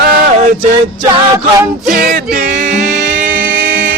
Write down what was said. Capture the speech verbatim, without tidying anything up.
จะเจอคนที่ดี